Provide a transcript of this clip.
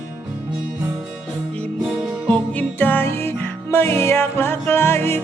อิ่มอกอิ่มใจ ไม่อยากลาไกล